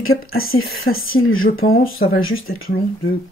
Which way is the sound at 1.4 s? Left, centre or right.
Left.